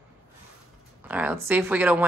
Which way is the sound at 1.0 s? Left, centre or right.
Centre.